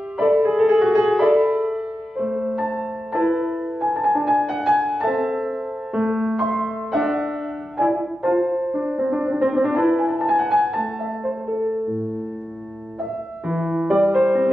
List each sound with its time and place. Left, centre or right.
0.2 s music: right
1.4 s music: right
13.5 s music: centre